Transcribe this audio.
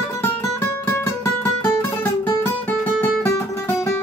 (no speech)